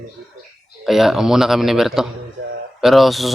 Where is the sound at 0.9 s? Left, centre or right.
Centre.